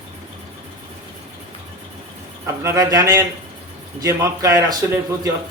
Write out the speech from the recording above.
আপনারা জানেন যে মক্কায় রাসূলের প্রতি।